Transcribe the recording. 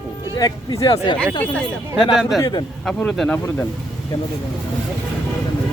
এক পিসে আছে। হ্যাঁ, দেন দেন, আপুরে দেন, আপুরে দেন। কেন দেবেন?